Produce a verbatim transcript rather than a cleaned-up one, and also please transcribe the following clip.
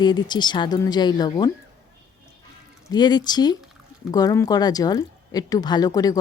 দিয়ে দিচ্ছি স্বাদ অনুযায়ী লবণ, দিয়ে দিচ্ছি গরম করা জল, একটু ভালো করে।